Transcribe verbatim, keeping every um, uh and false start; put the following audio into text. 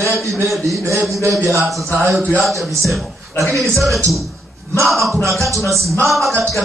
Baby, baby, baby, baby. Ah, sasa hayo tuyache misemo, lakini niseme tu mama, kuna wakati unasimama katika.